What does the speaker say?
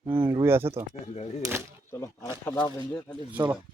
হুম, রুই আছে তো। চলো, আর একটা দাও বেঁধে তাহলে। চলো।